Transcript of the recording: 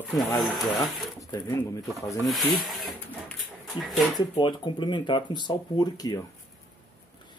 Com alho já, tá vendo como eu tô fazendo aqui? E você pode complementar com sal puro aqui, ó.